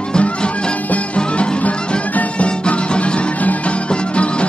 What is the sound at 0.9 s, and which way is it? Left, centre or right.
Music, left.